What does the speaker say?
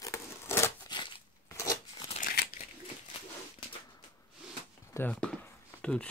Так, тут.